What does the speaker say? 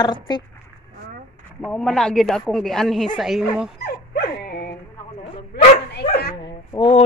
Arte. Mao man na gyud akong gianhi sa imo. Oh.